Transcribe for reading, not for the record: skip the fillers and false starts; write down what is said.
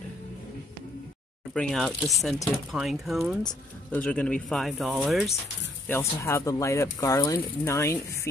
Bring out the scented pine cones. Those are going to be $5. They also have the light up garland, 9 feet.